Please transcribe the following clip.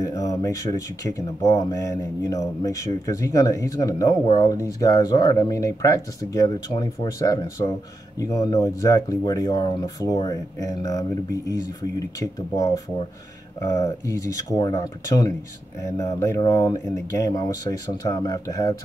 Make sure that you're kicking the ball, man, and, you know, make sure, because he's gonna know where all of these guys are. I mean, they practice together 24/7, so you're gonna know exactly where they are on the floor, and it'll be easy for you to kick the ball for easy scoring opportunities. And later on in the game, I would say sometime after halftime,